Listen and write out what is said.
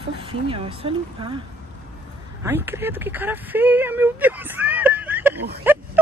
Fofinha, ó, é só limpar. Ai, credo, que cara feia, meu Deus.